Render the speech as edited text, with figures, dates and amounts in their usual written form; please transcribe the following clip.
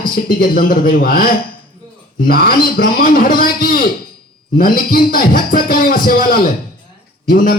ಸಿಟ್ಟಿಗೆ ಅಂದ್ರ ದೈವ, ನಾನೀ ಬ್ರಹ್ಮಾಂಡ ಹಡದಾಕಿ ನನಕ್ಕಿಂತ ಹೆಚ್ಚ ಇವ ಸೇವಾಲಾಲ್. ಇವನ.